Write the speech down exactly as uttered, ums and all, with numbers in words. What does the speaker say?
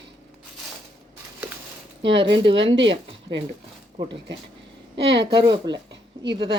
ரெண்டு வெந்தயம் ரெண்டு போட்டிருக்கேன், கருவேப்பிலை. இதுதான்.